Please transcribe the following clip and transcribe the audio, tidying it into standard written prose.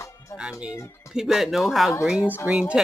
I mean, people that know how green screen